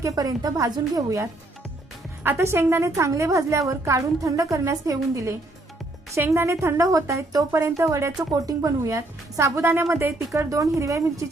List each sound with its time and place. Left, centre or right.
0.0 s a woman's voice: right
8.3 s a woman's voice: right